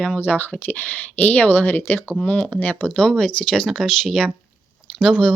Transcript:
Прямо у захваті. І я в лагері тих, кому не подобається, чесно кажучи, я довго його